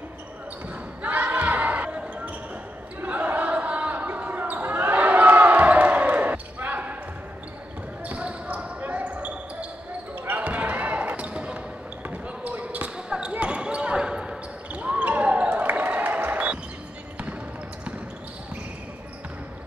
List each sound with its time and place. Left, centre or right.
1.0 s basketball bounce: right
3.0 s basketball bounce: right
8.0 s basketball bounce: right
10.2 s basketball bounce: right
10.5 s basketball bounce: right
12.9 s basketball bounce: centre
13.3 s a sound: right
14.7 s basketball bounce: right
15.9 s a sound: right